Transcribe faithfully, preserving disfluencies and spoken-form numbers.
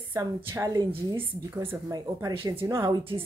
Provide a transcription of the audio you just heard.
Some challenges because of my operations. You know how it is.